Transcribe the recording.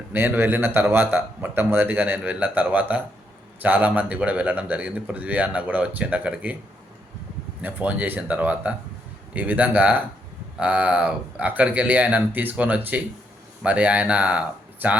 నేను వెళ్ళిన తర్వాత, మొట్టమొదటిగా నేను వెళ్ళిన తర్వాత చాలామంది కూడా వెళ్ళడం జరిగింది. పృథ్వీ అన్న కూడా వచ్చిండు అక్కడికి నేను ఫోన్ చేసిన తర్వాత. ఈ విధంగా అక్కడికి వెళ్ళి ఆయనను తీసుకొని వచ్చి మరి ఆయన చాలా.